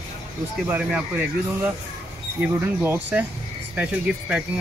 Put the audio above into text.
तो उसके बारे में आपको रिव्यू दूंगा। ये वुडन बॉक्स है, special gift packing.